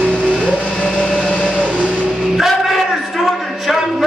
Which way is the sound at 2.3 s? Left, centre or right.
Centre.